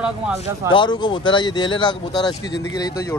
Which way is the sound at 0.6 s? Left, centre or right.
Centre.